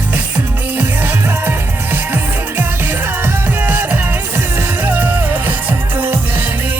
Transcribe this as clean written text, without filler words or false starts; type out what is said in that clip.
가슴이 아파. 네 생각을 하면 할수록 한참 동안.